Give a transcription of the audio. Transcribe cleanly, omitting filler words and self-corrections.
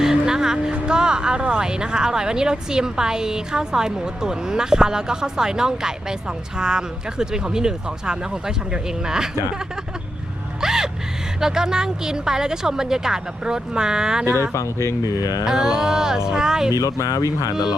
นะคะ ก็อร่อยนะคะ อร่อยวันนี้เราชิมไปข้าวซอยหมูตุ๋นนะคะ แล้วก็ข้าวซอยน่องไก่ไป2ชาม ก็คือจะเป็นของพี่หนึ่ง2ชามนะของต้อยชามเดียวเองนะ จ้ะ แล้วก็นั่งกินไปแล้วก็ชมบรรยากาศแบบรถม้า จะได้ นะคะ ฟังเพลงเหนือตลอด ใช่ มีรถม้าวิ่งผ่านตลอด.